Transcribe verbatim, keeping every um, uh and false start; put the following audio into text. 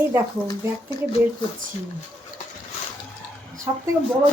এই দেখো, ব্যাগ থেকে বের করছি সব থেকে বড়।